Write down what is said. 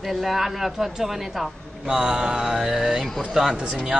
Alla tua giovane età? Ma è importante segnare.